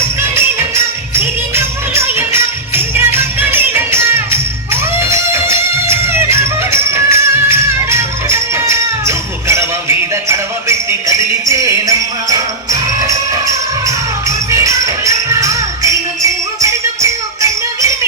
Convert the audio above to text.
నువ్వు కడవ మీద కడవ పెట్టి కదిలితేనమ్మా. కరిమ పువ్వు వరద పువ్వు కన్ను.